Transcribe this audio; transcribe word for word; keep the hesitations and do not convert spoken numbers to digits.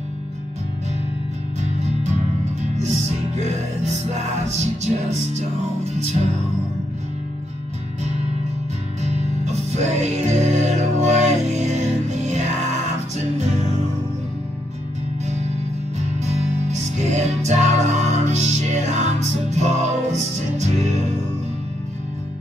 The secrets that you just don't tell are faded away in the afternoon. Skipped out on shit I'm supposed to do.